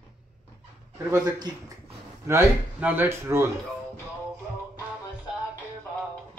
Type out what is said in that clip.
There was a kick, right? Now let's roll.